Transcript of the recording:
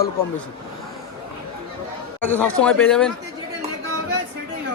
কম বেশি সবসময় পেয়ে যাবেন। যেটা লেখা হবে সেটাই।